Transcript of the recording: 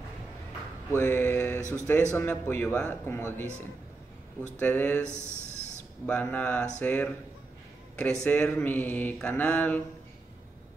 Pues ustedes son mi apoyo, ¿va? Como dicen. Ustedes van a hacer crecer mi canal.